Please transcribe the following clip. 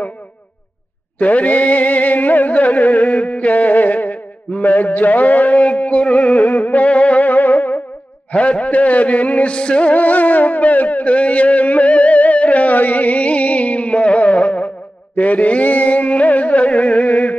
तेरी नजर के मैं जाऊं कुर्बान, है तेरी निस्बत ये मेरा ईमान, तेरी नजर।